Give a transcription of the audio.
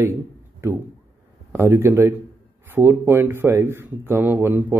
2, or you can write 4.5 comma 1.